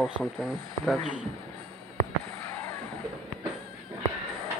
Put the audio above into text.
Something. That's.